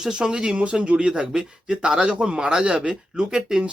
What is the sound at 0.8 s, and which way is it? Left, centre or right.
Speech, right.